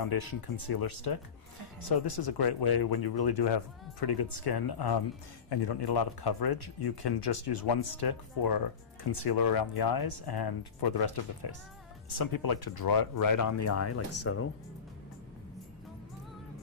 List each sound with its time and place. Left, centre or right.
0.0 s speech: left
12.1 s speech: left